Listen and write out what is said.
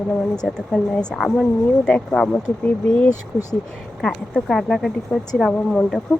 মানে যতক্ষণ না এসে। আমার মেয়েও দেখো আমাকে পেয়ে বেশ খুশি, এত কান্নাকাটি করছিল, আমার মনটা খুব।